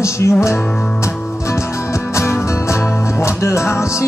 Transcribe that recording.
She went. Wonder how she.